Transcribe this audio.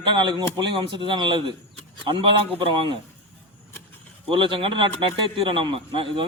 நாளைக்கு உங்கள் பிள்ளைங்க வம்சத்துக்கு தான் நல்லது. அன்பாக தான் கூப்பிட்றேன் வாங்க. 1,00,000 கன்று நட்டே தீரும் நம்ம. இது.